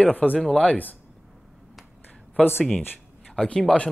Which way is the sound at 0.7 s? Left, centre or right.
Left.